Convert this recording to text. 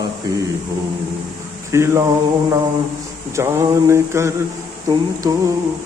हो खिलौना जान कर तुम तो।